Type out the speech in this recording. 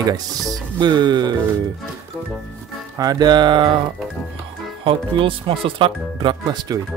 Guys, ada Hot Wheels Monster Truck Drag Bus cuy.